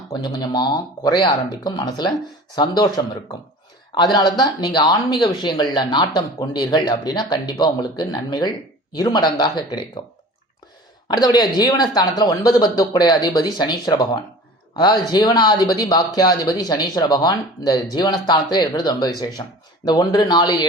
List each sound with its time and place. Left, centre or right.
0.1 s speech: centre
11.2 s speech: centre